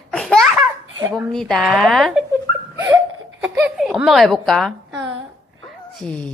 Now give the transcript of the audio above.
해봅니다. 엄마가 해볼까? 어.